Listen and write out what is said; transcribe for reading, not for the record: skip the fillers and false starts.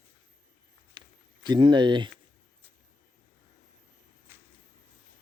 กินไอ้